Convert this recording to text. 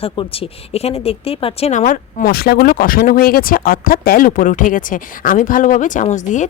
করছি। এখানে দেখতেই পাচ্ছেন আমার মশলাগুলো কষানো হয়ে গেছে, অর্থাৎ তেল উপরে উঠে গেছে। আমি ভালোভাবে চামচ দিয়ে